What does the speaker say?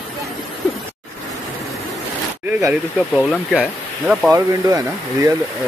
Rear गाड़ी तो उसका प्रॉब्लम क्या है, मेरा पावर विंडो है ना, रियर।